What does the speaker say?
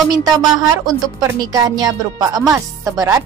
Meminta mahar untuk pernikahannya berupa emas seberat